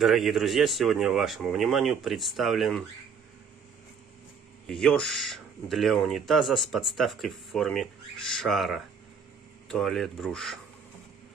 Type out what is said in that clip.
Дорогие друзья, сегодня вашему вниманию представлен ёрш для унитаза с подставкой в форме шара. Туалет бруш.